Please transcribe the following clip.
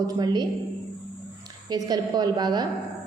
మళ్ళీ వేసి కలుపుకోవాలి బాగా.